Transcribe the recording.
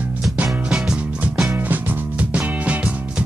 (no speech)